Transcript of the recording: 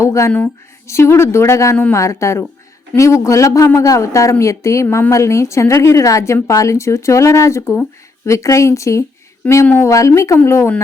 ఆవుగాను, శివుడు దూడగాను మారతారు. నీవు గొల్లభామగా అవతారం ఎత్తి మమ్మల్ని చంద్రగిరి రాజ్యం పాలించు చోళరాజుకు విక్రయించి మేము వాల్మీకంలో ఉన్న